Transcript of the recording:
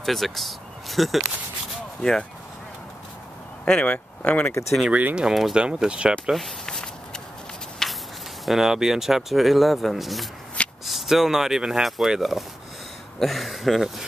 Physics. Yeah. Anyway, I'm going to continue reading. I'm almost done with this chapter. And I'll be in chapter 11. Still not even halfway though.